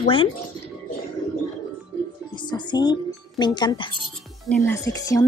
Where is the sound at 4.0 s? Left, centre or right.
Centre.